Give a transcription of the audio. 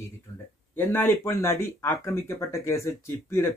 ചെയ്തിട്ടുണ്ട്. എന്നാൽ ഇപ്പോൾ നടി ആക്രമിക്കപ്പെട്ട കേസിൽ ചിപ്പിയുടെ